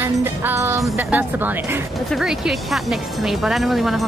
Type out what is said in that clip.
And that's about it. There's a very cute cat next to me, but I don't really want to